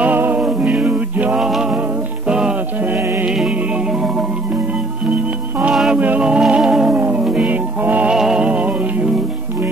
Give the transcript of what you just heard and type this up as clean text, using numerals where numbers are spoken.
Love you just the same. I will only call you sweet.